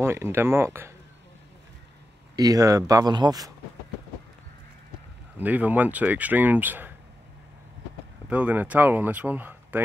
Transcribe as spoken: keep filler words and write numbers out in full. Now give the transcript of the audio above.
Point in Denmark, Eger Bauernhof, and they even went to extremes of building a tower on this one.